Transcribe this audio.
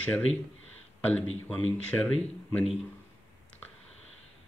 Sharri qalbi wa min sharri mani.